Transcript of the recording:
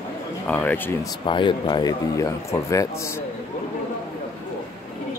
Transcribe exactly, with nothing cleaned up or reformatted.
Are actually inspired by the uh, Corvettes.